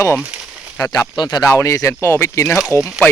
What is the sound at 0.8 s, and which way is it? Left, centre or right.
Speech, left.